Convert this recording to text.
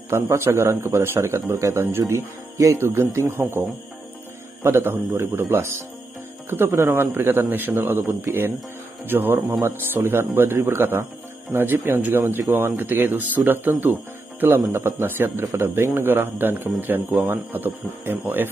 Tanpa cagaran kepada syarikat berkaitan judi, iaitu Genting Hong Kong, pada tahun 2012. Ketua Penerangan Perikatan Nasional ataupun PN Johor Muhammad Solihat Badri berkata, Najib yang juga Menteri Kewangan ketika itu sudah tentu telah mendapat nasihat daripada Bank Negara dan Kementerian Kewangan ataupun MOF.